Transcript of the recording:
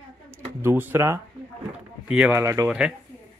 दूसरा ये वाला डोर है।